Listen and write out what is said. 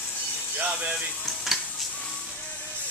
Good job, Evie.